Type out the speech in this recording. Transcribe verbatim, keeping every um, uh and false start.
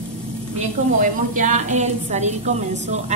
Bien, como vemos ya el saril comenzó a